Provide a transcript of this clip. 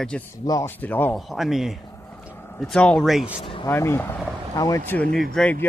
I just lost it all. I mean, it's all erased. I mean, I went to a new graveyard.